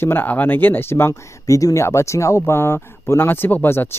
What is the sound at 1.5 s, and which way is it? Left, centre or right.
Speech, left.